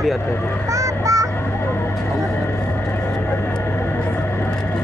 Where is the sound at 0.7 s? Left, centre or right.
Right.